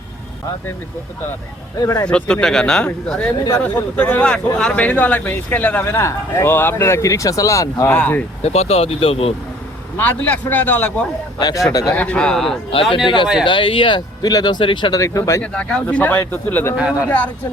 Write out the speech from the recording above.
70 টাকা না? আর বেশি দেওয়া লাগবে, স্কেলে যাবে না। ও, আপনারা কি রিক্সা চালান? হ্যাঁ। তো কত দিতে হবো? না দিলে 100 টাকা দেওয়া লাগবে। 100 টাকা। আচ্ছা ঠিক আছে, তাই ইয়া তুলে দাও রিক্সাটা একটু ভাই, সবাই একটু তুলে দেন।